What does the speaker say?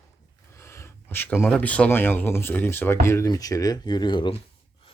Baş kamera bir salon yalnız, onu söyleyeyim size. Bak girdim içeri, yürüyorum.